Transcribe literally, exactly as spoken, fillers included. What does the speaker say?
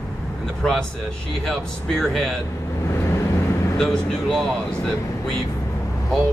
In the process, she helped spearhead those new laws that we've all